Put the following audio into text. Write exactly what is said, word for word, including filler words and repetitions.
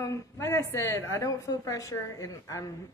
Um, like I said, I don't feel pressure, and I'm